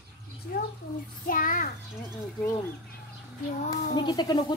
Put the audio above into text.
Jom, pemirsa. Jom. Jom. Ini kita kena.